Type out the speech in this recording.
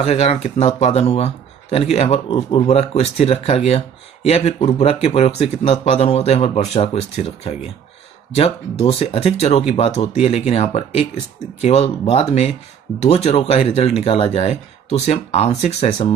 के कारण कितना उत्पादन हुआ, तो यानी कि यहाँ पर उर्वरक को स्थिर रखा गया, या फिर उर्वरक के प्रयोग से कितना उत्पादन हुआ, तो यहाँ पर वर्षा को स्थिर रखा गया। जब दो से अधिक चरों की बात होती है लेकिन यहाँ पर एक केवल बाद में दो चरों का ही रिजल्ट निकाला जाए तो उसे हम आंशिक सहसंबंध।